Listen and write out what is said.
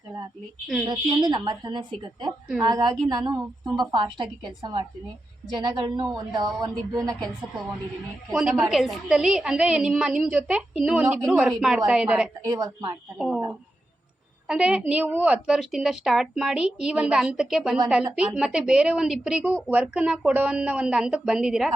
ಗಳಾಗ್ಲಿ ಪ್ರತಿಯೊಂದು ನಮ್ಮ ಹತ್ರನೇ ಸಿಗುತ್ತೆ. ಹಾಗಾಗಿ ನಾನು ತುಂಬ ಫಾಸ್ಟಾಗಿ ಕೆಲಸ ಮಾಡ್ತೀನಿ. ಜನಗಳನ್ನು ಒಂದಿಬ್ಬರನ್ನ ಕೆಲಸಕ್ಕೆ ತಗೊಂಡಿದ್ದೀನಿ. ಒಂದಿಬ್ರು ಕೆಲಸದಲ್ಲಿ ಅಂದ್ರೆ ನಿಮ್ ಜೊತೆ ಇನ್ನೂ ಒಂದಿಬ್ರು ವರ್ಕ್ ಮಾಡ್ತಾ ಇದ್ದಾರೆ. ವರ್ಕ್ ಮಾಡ್ತಾರೆ ಇವಾಗ. ಅಂದ್ರೆ ನೀವು 10 ವರ್ಷದಿಂದ ಸ್ಟಾರ್ಟ್ ಮಾಡಿ ಈ ಒಂದು ಹಂತಕ್ಕೆ ಬಂದು ತಲುಪಿ ಮತ್ತೆ ಬೇರೆ ಒಂದಿಬ್ಬರಿಗೂ ವರ್ಕ್ನ ಕೊಡೋ ಅನ್ನೋ ಒಂದು ಹಂತಕ್ಕೆ ಬಂದಿದ್ದೀರಾ.